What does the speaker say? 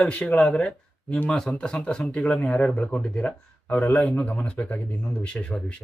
ವಿಷಯಗಳಾದರೆ ನಿಮ್ಮ ಸ್ವಂತ ಸ್ವಂತ ಶುಂಠಿಗಳನ್ನು ಯಾರ್ಯಾರು ಬೆಳ್ಕೊಂಡಿದ್ದೀರಾ ಅವರೆಲ್ಲ ಇನ್ನೂ ಗಮನಿಸಬೇಕಾಗಿದ್ದು ಇನ್ನೊಂದು ವಿಶೇಷವಾದ ವಿಷಯ.